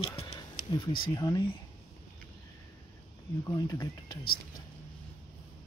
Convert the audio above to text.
If we see honey, you're going to get to taste it.